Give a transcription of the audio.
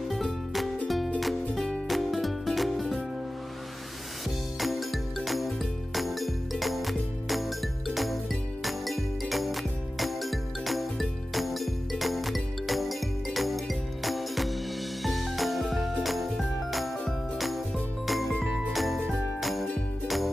(no speech)